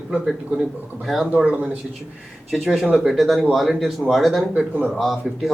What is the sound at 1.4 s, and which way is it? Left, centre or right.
Speech, right.